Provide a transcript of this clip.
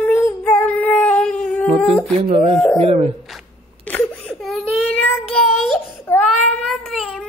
No te entiendo, a ver, mírame.